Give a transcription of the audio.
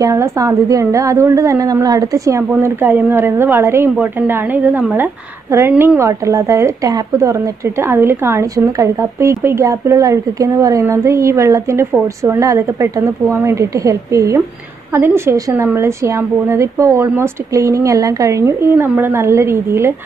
നുള്ള സാധ്യതയുണ്ട്. അതുകൊണ്ട് തന്നെ നമ്മൾ അടുത്ത് ചെയ്യാൻ പോകുന്ന ഒരു കാര്യം എന്ന് പറയുന്നത് വളരെ ഇമ്പോർട്ടന്റ് ആണ്. ഇത് നമ്മൾ റണ്ണിങ് വാട്ടറിൽ, അതായത് ടാപ്പ് തുറന്നിട്ടിട്ട് അതിൽ കാണിച്ചൊന്ന് കഴുകുക. അപ്പോൾ ഈ ഗ്യാപ്പിലുള്ള അഴുക്കൊക്കെ എന്ന് പറയുന്നത് ഈ വെള്ളത്തിന്റെ ഫോഴ്സ് കൊണ്ട് അതൊക്കെ പെട്ടെന്ന് പോകാൻ വേണ്ടിയിട്ട് ഹെൽപ്പ് ചെയ്യും. അതിനുശേഷം നമ്മൾ ചെയ്യാൻ പോകുന്നത്, ഇപ്പോൾ ഓൾമോസ്റ്റ് ക്ലീനിങ് എല്ലാം കഴിഞ്ഞു. ഇനി നമ്മൾ നല്ല രീതിയിൽ